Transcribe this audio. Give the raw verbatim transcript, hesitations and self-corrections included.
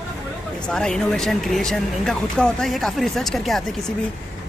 ये सारा innovation creation इनका खुद का होता है। ये काफ़ी रिसर्च करके आते हैं किसी भी।